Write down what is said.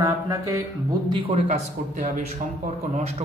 আপনাকে বুদ্ধি করে কাজ করতে হবে, সম্পর্ক নষ্ট।